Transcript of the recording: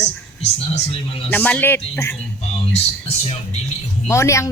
Is naa sila mga Namalit. certain compounds siya dili Mao ni ang.